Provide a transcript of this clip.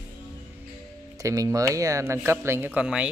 Thì mình mới nâng cấp lên cái con máy.